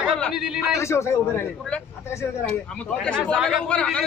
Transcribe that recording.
कोणी दिली नाही. आता कसे उभे राहिले? आता कसे उभे राहिले? मग तुमच्याशी बोलायला उभं राहणार.